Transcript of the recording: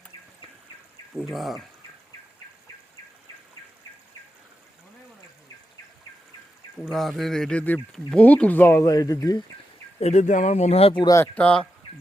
পুরা পুরা এটা দিয়ে বহু দূর যাওয়া যায়। এটা দিয়ে আমার মনে হয় পুরা একটা।